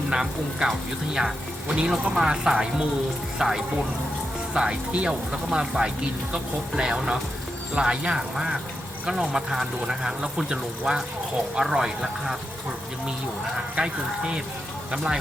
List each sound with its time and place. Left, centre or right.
0.1 s speech: centre
13.7 s speech: centre